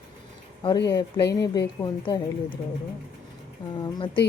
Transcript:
ಅವರಿಗೆ ಪ್ಲೈನೇ ಬೇಕು ಅಂತ ಹೇಳಿದರು ಅವರು. ಮತ್ತು.